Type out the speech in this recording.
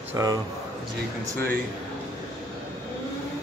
So, as you can see,